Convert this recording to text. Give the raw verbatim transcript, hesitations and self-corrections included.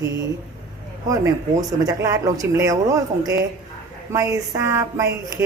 ที ห้อยแมงภูซื้อมาจากลาดลองชิมแล้วร้อยของแก ไม่ทราบไม่เค็ม